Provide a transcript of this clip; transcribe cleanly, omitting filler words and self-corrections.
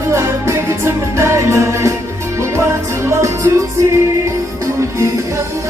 และเพียงแค่ทำมันได้เลยบอกว่าจะลองทุกทีพูดกี่ครั้ง。